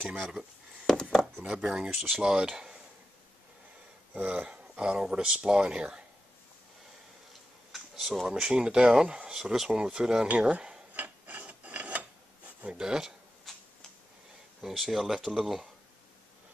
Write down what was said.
Came out of it, and that bearing used to slide on over this spline here. So I machined it down so this one would fit on here like that, and you see I left a little